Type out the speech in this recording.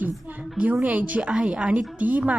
घेऊन यायची आहे आणि ती.